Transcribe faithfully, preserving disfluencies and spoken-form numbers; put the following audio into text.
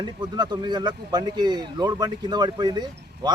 బండి పొద్దున తొమ్మిది గంటలకు బండికి లోడ్ బండి కింద పడిపోయింది.